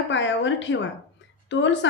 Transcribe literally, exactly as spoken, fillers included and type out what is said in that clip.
पायावर ठेवा. तोल.